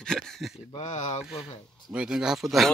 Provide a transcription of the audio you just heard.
Beba água, velho. Mas tem garrafa d'água.